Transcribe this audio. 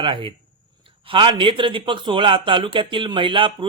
आहेत. हा नेत्रदीपक सोहळा तालुक्यातील महिला, पुरुष.